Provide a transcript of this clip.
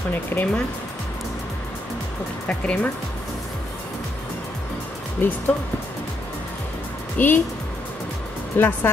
Poner crema, poquita crema. Listo. Y la sal.